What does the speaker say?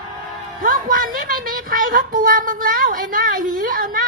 ทุกวันนี้ไม่มีใครเขากลัวมึงแล้ว ไอ้หน้าหีเอาหน้า